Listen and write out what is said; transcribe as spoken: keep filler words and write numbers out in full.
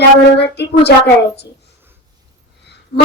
बरोबर ती पूजा करायची.